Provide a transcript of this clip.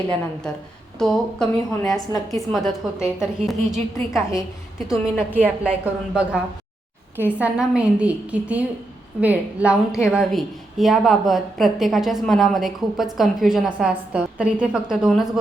केल्यानंतर तो कमी होण्यास नक्कीच मदत होते. तर ही ही जी ट्रिक आहे ती तुम्ही नक्की अप्लाय करून बघा. केसांना मेहंदी किती वेळ लावून ठेवावी याबाबत प्रत्येकाच्याच मनामध्ये खूपच कन्फ्युजन असं असतं. तर इथे फक्त दोनच.